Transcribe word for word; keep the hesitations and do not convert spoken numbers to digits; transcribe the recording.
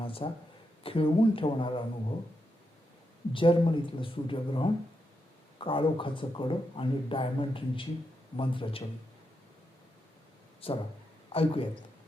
खिळवून ठेवणारा अनुभव, जर्मनीतलं सूर्यग्रहण, काळोखाचं कडं आणि डायमंड रिंगची मंत्रचळी. चला ऐकूयात.